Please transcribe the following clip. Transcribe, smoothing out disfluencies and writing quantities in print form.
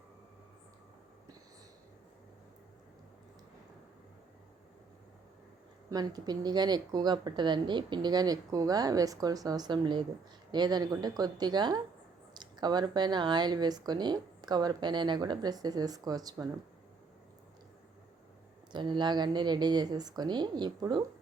మనకి పిండి కానీ ఎక్కువగా పట్టదండి, పిండి కానీ ఎక్కువగా వేసుకోవాల్సిన అవసరం లేదు. లేదనుకుంటే కొద్దిగా కవర్ పైన ఆయిల్ వేసుకొని కవర్ పైన అయినా కూడా ప్రెస్ చేసేసుకోవచ్చు మనం. ఇలాగన్నీ రెడీ చేసేసుకొని ఇప్పుడు.